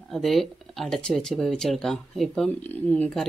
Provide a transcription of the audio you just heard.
അത് അടച്ച് വെച്ച് വേവിച്ചെടുക്കാം. ഇപ്പം കറി.